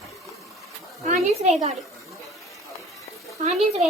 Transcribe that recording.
Onions వేగాలి. Onions.